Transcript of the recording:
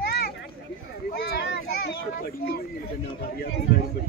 പഠിക്കുന്ന തന്നെ അറിയാത്ത കാര്യം.